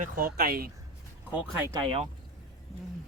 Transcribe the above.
ไปขอไก่ ขอไข่ไก่เอา